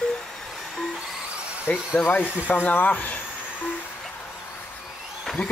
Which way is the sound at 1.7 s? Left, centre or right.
Left.